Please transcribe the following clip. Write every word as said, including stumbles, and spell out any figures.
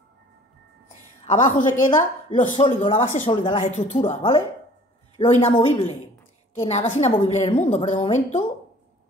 Abajo se queda lo sólido, la base sólida, las estructuras, ¿vale? Lo inamovible, que nada es inamovible en el mundo, pero de momento.